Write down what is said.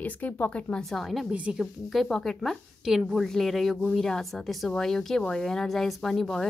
यसकै पकेटमा छ, होइन? भिसीकै पकेटमा 10 भोल्ट लिएर यो घुमिरहेछ। त्यसो भए यो के भयो? एनर्जाइज पनि भयो।